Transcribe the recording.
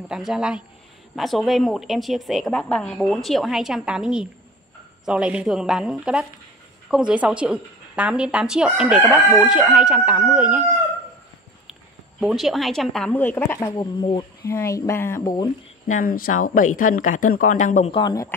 8 Gia Lai. Mã số V1 em chia sẻ các bác bằng 4.280.000. Giò này bình thường bán các bác không dưới 6 triệu 8 đến 8 triệu, em để các bác 4.280.000 nhé. 4.280.000 các bác ạ, bao gồm 1 2 3 4 5 6 7 thân, cả thân con đang bồng con nữa.